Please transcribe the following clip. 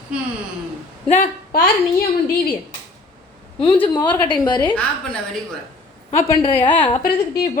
இந்தா பாரு, நீயே உன் டிவியை மூஞ்சி மோர் கட்டையும் பாரு. ஆஃப் பண்ண வெளியே போகிறேன். ஆ பண்ணுறியா? அப்புறம் எதுக்கு டிவி?